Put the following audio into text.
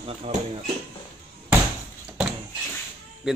Nama piring.